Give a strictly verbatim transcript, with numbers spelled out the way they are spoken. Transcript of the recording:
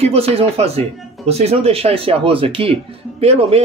Que vocês vão fazer? Vocês vão deixar esse arroz aqui pelo menos